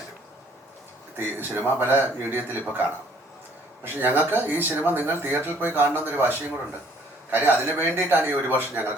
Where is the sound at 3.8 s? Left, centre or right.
Right.